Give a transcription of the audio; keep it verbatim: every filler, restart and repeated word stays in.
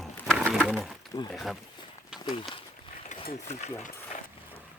นี่ก็เนี่ยนะครับ สีสีเขียว